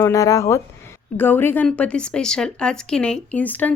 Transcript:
बनवणार आहोत. गौरी गणपती स्पेशल आज की नाही इन्स्टंट.